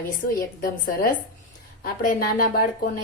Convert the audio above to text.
બનાવીશું એકદમ સરસ. આપણે નાના બાળકોને.